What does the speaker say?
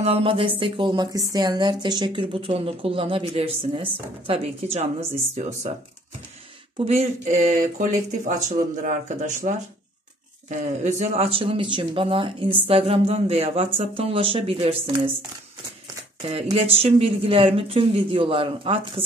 Kanalıma destek olmak isteyenler teşekkür butonunu kullanabilirsiniz. Tabii ki canınız istiyorsa. Bu bir kolektif açılımdır arkadaşlar. Özel açılım için bana Instagram'dan veya WhatsApp'tan ulaşabilirsiniz. İletişim bilgilerimi tüm videoların alt